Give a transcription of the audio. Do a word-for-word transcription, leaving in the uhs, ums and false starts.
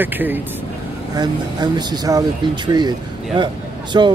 Decades, and, and this is how they've been treated. Yeah. Uh, so.